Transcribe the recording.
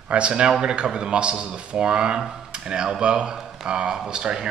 All right, so now we're going to cover the muscles of the forearm and elbow. We'll start here.